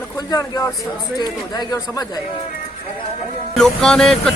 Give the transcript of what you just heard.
کھل جان گے اور سچیت ہو جائے گی اور سمجھ آئے گی۔ لوکاں نے۔